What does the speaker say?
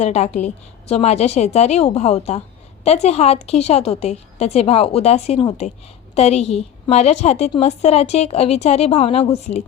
टाकली, जो माझ्या शेजारी उभा होता. त्याचे हात खिशात होते. त्याचे भाव उदासीन होते. तरीही माझ्या छातीत मत्सराची एक अविचारी भावना घुसली.